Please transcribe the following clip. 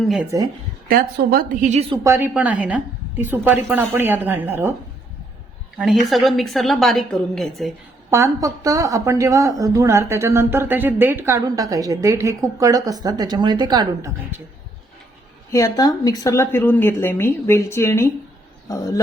घ्यायचंय. त्याचसोबत ही जी सुपारी पण आहे ना, ती सुपारी पण आपण यात घालणार आहोत आणि हे सगळं मिक्सरला बारीक करून घ्यायचंय. पान फक्त आपण जेव्हा धुणार त्याच्यानंतर त्याचे देठ काढून टाकायचे. देठ हे खूप कडक असतात, त्याच्यामुळे ते काढून टाकायचे. हे आता मिक्सरला फिरवून घेतलंय मी वेलची आणि.